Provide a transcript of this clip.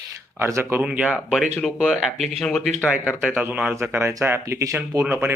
अर्ज करून घ्या. बरेच लोक ॲप्लिकेशनवरतीच ट्राय करतायत अजून अर्ज करायचा. ॲप्लिकेशन पूर्णपणे.